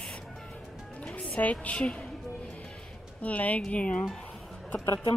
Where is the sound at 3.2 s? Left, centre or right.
Left.